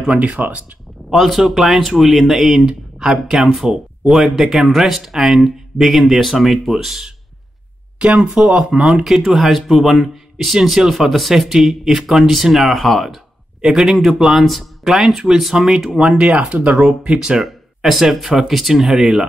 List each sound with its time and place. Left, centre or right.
0.1 s speech: right
1.1 s speech: centre
2.6 s speech: right
8.0 s speech: right
9.3 s speech: centre
13.6 s speech: centre
16.0 s speech: right
17.4 s speech: centre